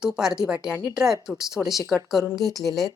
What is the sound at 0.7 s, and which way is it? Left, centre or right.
Speech, right.